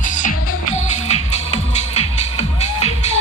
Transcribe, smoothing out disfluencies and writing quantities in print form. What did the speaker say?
(no speech)